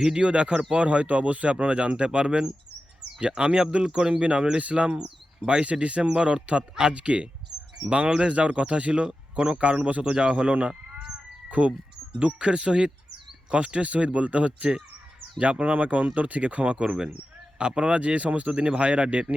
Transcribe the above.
Video দেখার পর হয়তো অবশ্যই আপনারা জানতে পারবেন যে আমি আব্দুল করিম বিন আমিনুল ইসলাম 22শে ডিসেম্বর অর্থাৎ আজকে বাংলাদেশ যাওয়ার কথা ছিল, কোনো কারণবশত যাওয়া হলো না। খুব দুঃখের সহিত, কষ্টের সহিত বলতে হচ্ছে যে আপনারা আমাকে অন্তর থেকে ক্ষমা করবেন। আপনারা যে সমস্ত দিনে ভাইয়েরা ডেট।